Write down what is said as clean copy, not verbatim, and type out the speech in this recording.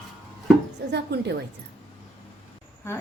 असं झाकून ठेवायचं. हा.